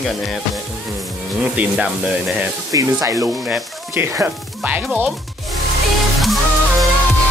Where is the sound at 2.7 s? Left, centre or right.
Right.